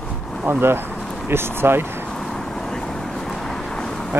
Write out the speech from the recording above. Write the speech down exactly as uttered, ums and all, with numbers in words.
On the east side.